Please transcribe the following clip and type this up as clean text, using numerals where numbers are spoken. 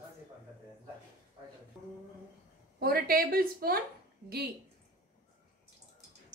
1 table spoon key.